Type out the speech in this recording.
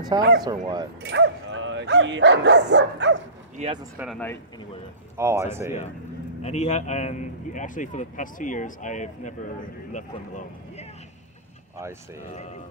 House or what? He hasn't spent a night anywhere. Oh, I see. Yeah. And he actually for the past 2 years I've never left him alone. I see.